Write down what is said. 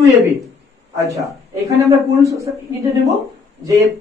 2ab। আচ্ছা, এখানে আমরা কোন এটা নেব যে।